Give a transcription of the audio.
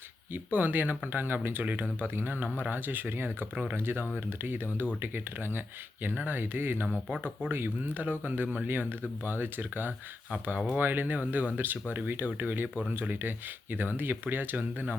இப்போ வந்து என்ன பண்ணுறாங்க அப்படின்னு சொல்லிட்டு வந்து பார்த்திங்கன்னா, நம்ம ராஜேஸ்வரியும் அதுக்கப்புறம் ரஞ்சிதாவும் இருந்துட்டு இதை வந்து ஒட்டு கேட்டுறாங்க. என்னடா இது, நம்ம போட்ட கோடு இந்த அளவுக்கு வந்து மல்லியை வந்து பாதிச்சிருக்கா, அப்போ அவ வாயிலேருந்தே வந்து வந்துருச்சு பாரு வீட்டை விட்டு வெளியே போகிறேன்னு சொல்லிட்டு, இதை வந்து எப்படியாச்சும் வந்து.